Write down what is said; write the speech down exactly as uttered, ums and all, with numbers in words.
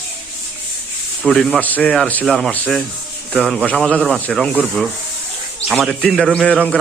পুডিন মারছে আর সিলার মারছে, তো এখন ঘষা মাজা করে মারছে, রং করবো। আমাদের তিনটা রুমে রং করা।